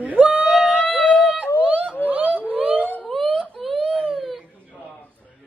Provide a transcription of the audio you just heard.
What?